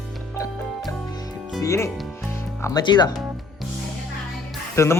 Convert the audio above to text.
Scene അമ്മച്ചീതാ തിന്ന്.